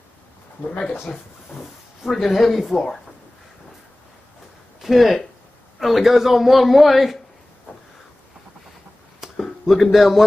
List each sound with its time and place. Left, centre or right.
1.1 s speech: left
1.6 s speech: centre
4.8 s speech: centre
9.4 s speech: centre